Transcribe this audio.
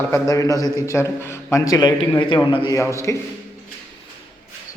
పెద్ద విండోస్ అయితే ఇచ్చారు. మంచి లైటింగ్ అయితే ఉన్నది ఈ హౌస్కి.